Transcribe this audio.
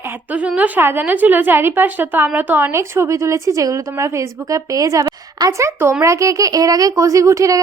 এত সুন্দর সাজানো ছিল চারিপাশটা, তো আমরা তো অনেক ছবি তুলেছি যেগুলো তোমরা ফেসবুকে পেয়ে যাবে। আচ্ছা, তোমরা কে কে এর আগে কচি কুঠিরে